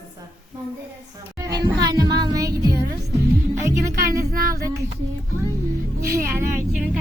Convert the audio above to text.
Menderes. Benim karnemi almaya gidiyoruz. Öykü'nün karnesini aldık. Yani Öykü'nün.